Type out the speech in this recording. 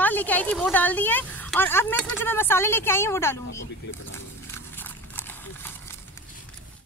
लेके आई थी वो डाल दी है, और अब मैं इसमें जो मैं मसाले लेके आई हूँ वो डालूंगी। आपको भी क्लिप बना लूँगा।